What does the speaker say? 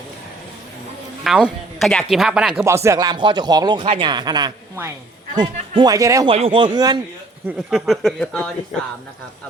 เอาขยะกี่ภาคปะนั่นคือบอกเสือกลามคอเจ้าของลงค่าหยาฮะนะ ห่วย หัวจะได้หัวอยู่หัวเฮือน เอาผักเยอะเอาอันที่สามนะครับ